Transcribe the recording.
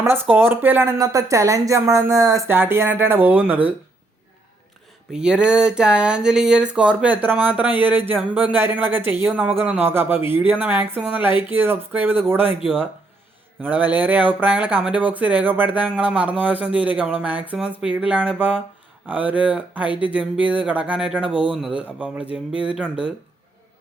നമ്മളെ സ്കോർപ്പിയോയിലാണ് ഇന്നത്തെ ചലഞ്ച് നമ്മളൊന്ന് സ്റ്റാർട്ട് ചെയ്യാനായിട്ടാണ് പോകുന്നത്. അപ്പോൾ ഈ ഒരു ചലഞ്ചിൽ ഈ ഒരു സ്കോർപ്പിയോ എത്രമാത്രം ഈ ഒരു ജമ്പും കാര്യങ്ങളൊക്കെ ചെയ്യും നമുക്കൊന്ന് നോക്കാം. അപ്പോൾ വീഡിയോ ഒന്ന് മാക്സിമം ഒന്ന് ലൈക്ക് ചെയ്ത് സബ്സ്ക്രൈബ് ചെയ്ത് കൂടെ നിൽക്കുക. നിങ്ങളുടെ വിലയേറിയ അഭിപ്രായങ്ങൾ കമൻറ്റ് ബോക്സിൽ രേഖപ്പെടുത്താൻ നിങ്ങളെ മറന്നു പോകാൻ ചെയ്തേക്കാം. നമ്മൾ മാക്സിമം സ്പീഡിലാണ് ഇപ്പോൾ ആ ഒരു ഹൈറ്റ് ജമ്പ് ചെയ്ത് കിടക്കാനായിട്ടാണ് പോകുന്നത്. അപ്പോൾ നമ്മൾ ജമ്പ് ചെയ്തിട്ടുണ്ട്.